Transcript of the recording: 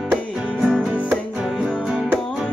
Tiang sing ngoyo.